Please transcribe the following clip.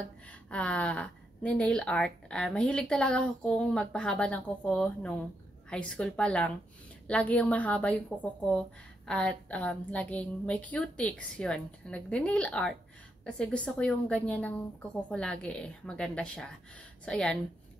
Ni nail art. Mahilig talaga akong magpahaba ng kuko nung high school pa lang. Lagi yung mahaba yung kuko ko at laging may cutics yun. Nag-nail art. Kasi gusto ko yung ganyan ng kuko ko lagi eh. Maganda siya. So, ayan.